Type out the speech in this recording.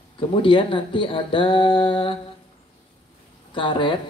Kemudian nanti ada karet.